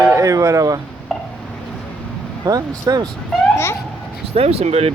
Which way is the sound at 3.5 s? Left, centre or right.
Left.